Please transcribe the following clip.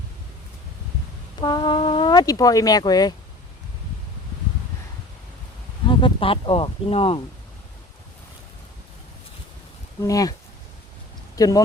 ป๊าด อีพ่ออีแม่ข่อยเอ้ย เฮาก็ตัดออกพี่น้อง เนี่ย จนบ่